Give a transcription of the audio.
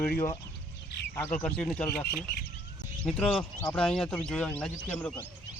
Video આગળ continue ચાલુ રાખીએ. મિત્રો, આપણે અહીંયા તમે જોયો, નજીક કેમેરો કર.